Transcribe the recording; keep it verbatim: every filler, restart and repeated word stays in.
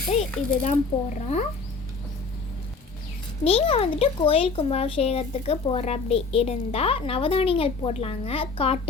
இதுதான் போடுறோம். நீங்கள் வந்துட்டு கோயில் கும்பாபிஷேகத்துக்கு போகிற அப்படி இருந்தால் நவதானியங்கள் போடலாங்க. காட்டு.